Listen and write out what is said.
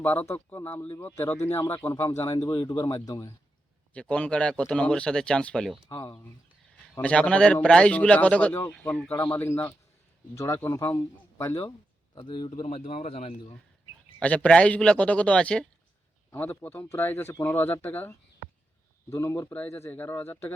12 তক নাম লিব, 13 দিনে আমরা কনফার্ম জানাই দেবো ইউটিউবের মাধ্যমে। যে কোন কাড়া কত নম্বরের সাথে চান্স পেলো। হ্যাঁ। আচ্ছা, আপনাদের প্রাইজগুলা কত? কোন কাড়া মালিক না জোড়া কনফার্ম পাইলেও তাদের ইউটিউবের মাধ্যমে আমরা জানাই দেবো। আচ্ছা, প্রাইজগুলো কত কত আছে? আমাদের প্রথম প্রাইজ আছে 15,000 টাকা, 2 নম্বর প্রাইজ আছে 11,000 টাকা।